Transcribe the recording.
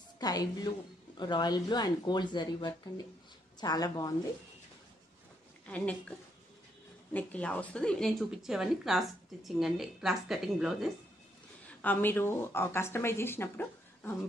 Sky blue, royal blue and gold zari work అండి. చాలా బాగుంది. అండ్ నెక్ ఇలా వస్తుంది. నేను చూపించేవన్నీ క్రాస్ స్టిచ్చింగ్ అండి, cross cutting blouses. మీరు కస్టమైజ్ చేసినప్పుడు.